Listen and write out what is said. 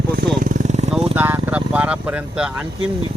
पासून 9, 10, 11, 12पर्यंत आणखीन.